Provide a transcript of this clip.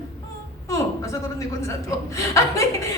हो, हो असं करून निघून जातो आणि.